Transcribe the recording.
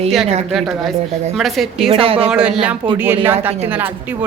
കേട്ടോ guys. നമ്മുടെ set സംഭവങ്ങളും എല്ലാം പൊടിയെല്ലാം തട്ടി നല്ല അടിപൊളി.